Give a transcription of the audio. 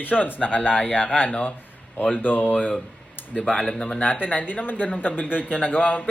Nakalaya ka, no? Although, 'di ba, alam naman natin na hindi naman ganun kabigat yung nagawa mo.